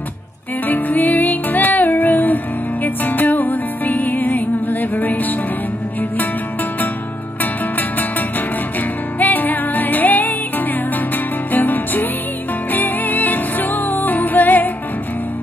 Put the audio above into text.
Barely clearing the road, get to know the feeling of liberation and relief. Hey now, don't dream it's over.